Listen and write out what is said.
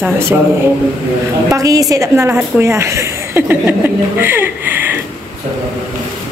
Sige. Paki-set up na lahat, kuya.